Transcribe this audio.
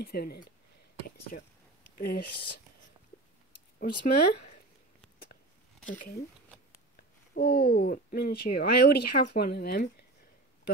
Phone in. Okay, let's drop this. Ozma. Okay. Oh, miniature. I already have one of them.